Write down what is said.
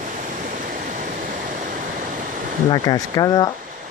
La cascada.